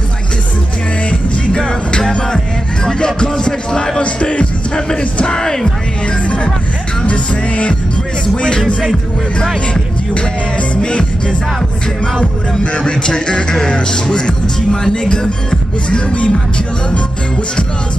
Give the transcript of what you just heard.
Like this a game. Girl, grab her hand. We got Context live on stage in 10 minutes time. I'm just saying, Chris Williams ain't do it right if you ask me. 'Cause I was him, I would've Mary Kate and Ashley. Was Gucci my nigga? Was Louis my killer? Was drugs?